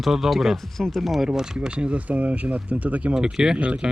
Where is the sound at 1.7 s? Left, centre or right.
Right.